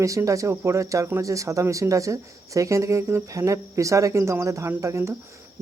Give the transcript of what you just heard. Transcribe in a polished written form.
মেশিনটা আছে, উপরে চারকোনা যে সাদা মেশিনটা আছে, সেইখান থেকে কিন্তু ফ্যানের প্রেসারে কিন্তু আমাদের ধানটা কিন্তু।